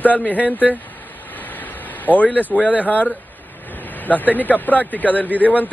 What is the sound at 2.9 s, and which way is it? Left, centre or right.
Speech, left.